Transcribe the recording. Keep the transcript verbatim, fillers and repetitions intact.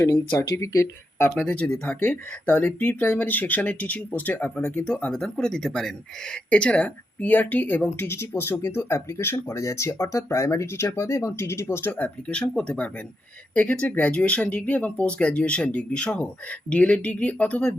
Training certificate আপনাদের যদি থাকে, তাহলে প্রি প্রাইমারি সেকশনের টিচিং পোস্টে আপনারা কিন্তু আবেদন করে দিতে পারেন। এছাড়া পিআরটি এবং টিজিটি পোস্টেও কিন্তু অ্যাপ্লিকেশন করা যাচ্ছে, অর্থাৎ প্রাইমারি টিচার পদে এবং টিজিটি পোস্টেও অ্যাপ্লিকেশন করতে পারবেন। এক্ষেত্রে গ্র্যাজুয়েশন ডিগ্রি এবং post graduation degree সহ ডিএলএড ডিগ্রি অথবা।